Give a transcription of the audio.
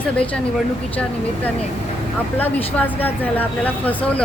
सभेच्या निवडणुकीच्या निमित्ताने आपला विश्वासघात झाला, आपल्याला फसवलं.